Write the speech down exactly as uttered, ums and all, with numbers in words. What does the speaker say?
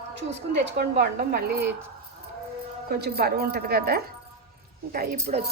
చూసుకుని తెచ్చుకోండి బొండం, మళ్ళీ కొంచెం బరువు ఉంటుంది కదా. ఇంకా ఇప్పుడు.